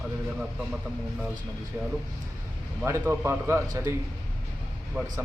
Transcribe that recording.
అదేవిధంగా అప్రమత్తంగా ఉండాల్సిన విషయాలు, వాటితో పాటుగా చలి వాటికి.